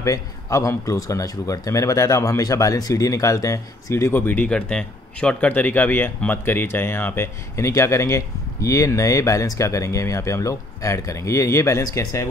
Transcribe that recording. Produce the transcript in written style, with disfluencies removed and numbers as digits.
पे। अब हम क्लोज करना शुरू करते हैं। मैंने बताया था हम हमेशा बैलेंस CD निकालते हैं, CD को BD करते हैं। शॉर्टकट तरीका भी है, मत करिए चाहे यहाँ पे। यानी क्या करेंगे, ये नए बैलेंस क्या करेंगे हम यहाँ पे हम लोग ऐड करेंगे। ये बैलेंस कैसा है?